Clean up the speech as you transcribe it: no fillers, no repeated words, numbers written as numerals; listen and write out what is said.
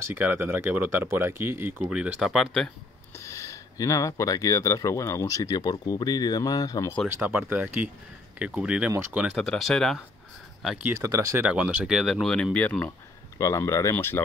Así que ahora tendrá que brotar por aquí y cubrir esta parte. Y nada, por aquí detrás, pero bueno, algún sitio por cubrir y demás. A lo mejor esta parte de aquí que cubriremos con esta trasera. Aquí esta trasera, cuando se quede desnudo en invierno, lo alambraremos y la